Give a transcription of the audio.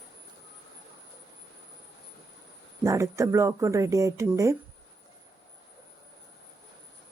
അടുത്ത ബ്ലോക്കും റെഡി ആയിട്ടുണ്ട്.